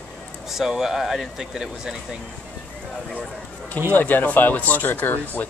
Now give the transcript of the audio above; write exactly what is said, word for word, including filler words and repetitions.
So I, I didn't think that it was anything out of the ordinary. Can you identify with Stricker with